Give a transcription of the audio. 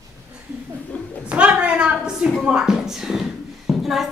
So I ran out of the supermarket, and I